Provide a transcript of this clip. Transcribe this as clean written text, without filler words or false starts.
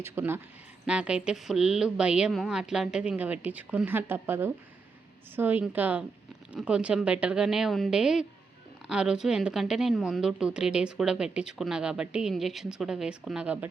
పెట్టించుకున్నా. నాకైతే ఫుల్ భయము, అట్లాంటిది ఇంకా పెట్టించుకున్నా తప్పదు. సో ఇంకా కొంచెం బెటర్గానే ఉండే ఆ రోజు, ఎందుకంటే నేను ముందు 2-3 డేస్ కూడా పెట్టించుకున్నా కాబట్టి, ఇంజెక్షన్స్ కూడా వేసుకున్నా కాబట్టి.